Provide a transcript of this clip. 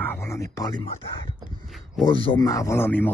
Már valami palimadár. Hozzon már valami.